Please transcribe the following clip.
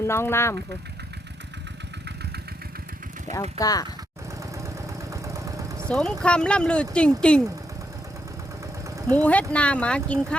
น้องน้ำพูไปเอาก้า สมคำล่ำลือจริง ๆ หมูเฮ็ดนาหมากินข้าว